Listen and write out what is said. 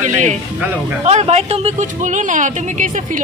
के लिए। कल होगा। और भाई तुम भी कुछ बोलो ना, तुम्हें कैसा फील?